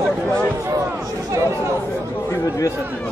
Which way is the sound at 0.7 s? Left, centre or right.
Right.